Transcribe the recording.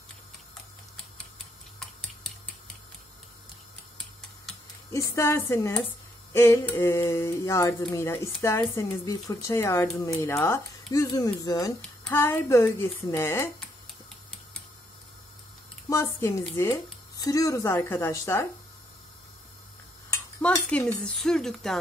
İsterseniz el yardımıyla, isterseniz bir fırça yardımıyla yüzümüzün her bölgesine maskemizi sürüyoruz arkadaşlar. Maskemizi sürdükten